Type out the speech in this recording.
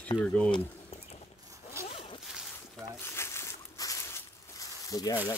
Two are going. Right. But yeah, that.